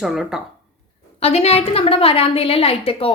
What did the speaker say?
കേട്ടോ. അതിനായിട്ട് നമ്മുടെ വരാന്തയിലെ ലൈറ്റൊക്കെ